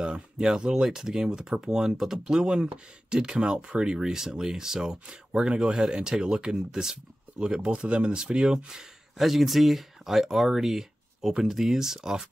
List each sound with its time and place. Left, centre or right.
0.0 s speech: centre
2.4 s speech: right
9.2 s speech: centre